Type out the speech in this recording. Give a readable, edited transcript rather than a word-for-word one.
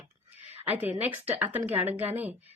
అయితే నెక్స్ట్ అతనికి అడగగానే.